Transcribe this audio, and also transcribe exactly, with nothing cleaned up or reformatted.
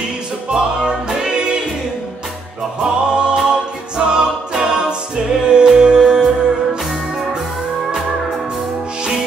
She's a barmaid in the honky tonk downstairs. She